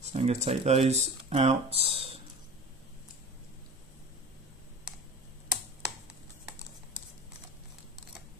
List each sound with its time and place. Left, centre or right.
0.0 s speech: right